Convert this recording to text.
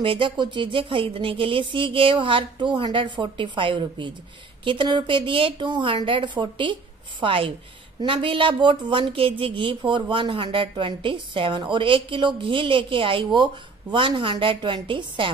भेजा कुछ चीजें खरीदने के लिए। She gave her 245 rupees. कितने रुपए दिए? 245। Nabila bought 1 kg ghee for 127 और 1 किलो घी लेके आई वो 127।